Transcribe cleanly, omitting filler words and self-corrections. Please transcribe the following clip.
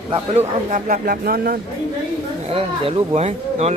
หลับไปลูก เอา หลับ หลับ หลับ นอน นอน เออ เดี๋ยวลูบหัวให้ นอน